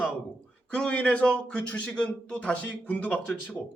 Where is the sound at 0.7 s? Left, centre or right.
Left.